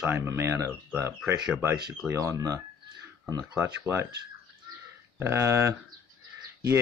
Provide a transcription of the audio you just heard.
Same amount of pressure basically on the clutch plates. Yeah,